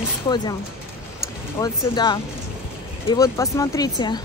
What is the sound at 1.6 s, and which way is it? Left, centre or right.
Speech, centre.